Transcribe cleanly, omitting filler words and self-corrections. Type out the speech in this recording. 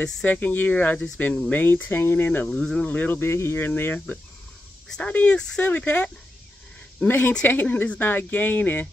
The second year, I just been maintaining and losing a little bit here and there, but stop being silly, Pat. Maintaining is not gaining.